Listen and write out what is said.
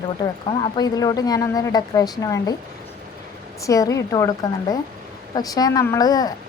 വെക്കും. അപ്പോൾ ഇതിലോട്ട് ഞാനൊന്നൊരു ഡെക്കറേഷന് വേണ്ടി ചെറി ഇട്ട് കൊടുക്കുന്നുണ്ട്. പക്ഷേ നമ്മൾ